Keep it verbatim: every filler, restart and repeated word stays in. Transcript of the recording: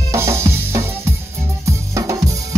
(no speech)